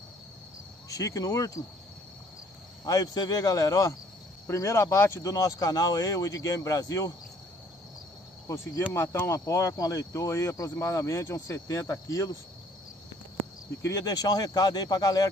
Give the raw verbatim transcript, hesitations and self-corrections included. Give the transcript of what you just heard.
Chique no último. Aí pra você ver, galera, ó. Primeiro abate do nosso canal aí, o Wild Game Brasil. Conseguimos matar uma porca, uma leitoa aí, aproximadamente uns setenta quilos. E queria deixar um recado aí pra galera.